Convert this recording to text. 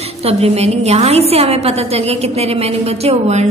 तो अब रिमेनिंग यहाँ ही से हमें पता चल गया कितने रिमेनिंग बचे, 1।